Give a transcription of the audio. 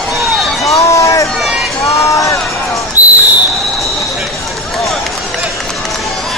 Time! Time!